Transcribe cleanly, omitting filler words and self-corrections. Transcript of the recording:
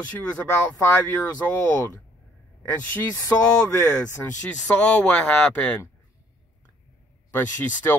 She was about 5 years old. And she saw this, and she saw what happened. But she still